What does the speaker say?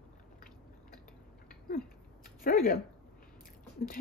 It's very good.